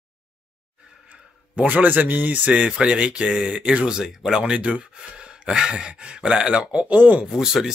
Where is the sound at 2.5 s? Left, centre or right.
Right.